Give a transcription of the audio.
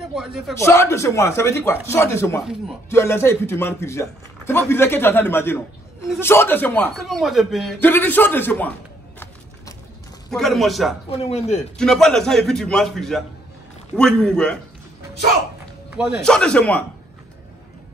J'ai fait quoi? Sors de chez moi, ça veut dire quoi? Sors de chez moi. Tu as l'argent et puis tu manges pizza. C'est pas pizza que tu es en train de manger, non? Sors de chez moi. C'est pas moi j'ai payé. Je te dis, sors de chez moi. Regarde-moi ça. On est Wende. Tu n'as pas l'argent et puis tu manges pizza. Oui, ouais. Sors. Voisin. Sors de chez moi.